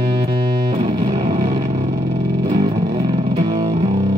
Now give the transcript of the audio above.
(no speech)